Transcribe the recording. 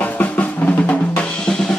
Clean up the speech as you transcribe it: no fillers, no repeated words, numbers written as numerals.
(no speech)